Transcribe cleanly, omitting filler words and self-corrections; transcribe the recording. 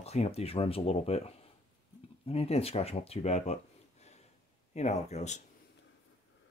Clean up these rims a little bit. I mean, it didn't scratch them up too bad, but you know how it goes.